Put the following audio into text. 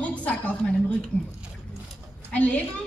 Rucksack auf meinem Rücken. Ein Leben,